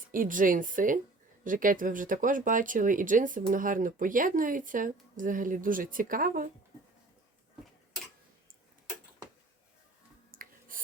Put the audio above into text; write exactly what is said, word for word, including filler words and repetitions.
І джинси. Жакет ви вже також бачили, і джинси, воно гарно поєднується. Взагалі дуже цікаво.